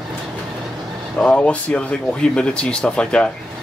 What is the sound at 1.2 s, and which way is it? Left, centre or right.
Speech, centre.